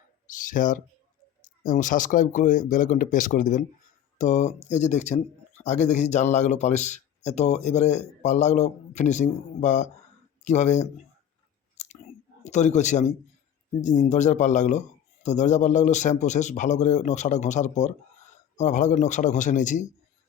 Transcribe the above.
Share এবং subscribe করে bell আইকনটা প্রেস করে দেবেন। তো এই যে দেখছেন, আগে দেখেছি জানলাগুলো পালিশ, তো এবারে পাল্লাগুলো ফিনিশিং বা কীভাবে তৈরি করছি আমি। দরজার পাল্লাগুলো, তো দরজার পাল্লাগুলো সেম প্রসেস, ভালো করে নকশাটা ঘষার পর আমরা ভালো করে নকশাটা ঘষে নিয়েছি।